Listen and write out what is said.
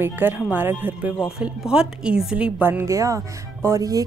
Maker हमारा घर पे वॉफल बहुत इजीली बन गया और ये।